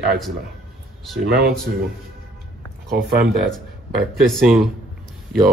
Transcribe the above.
Axilla. So you might want to confirm that by placing your